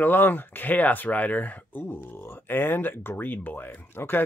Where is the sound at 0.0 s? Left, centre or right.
Left.